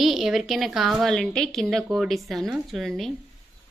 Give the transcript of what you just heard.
ఎవరికైనా కావాలంటే కింద కోడ్ ఇస్తాను చూడండి.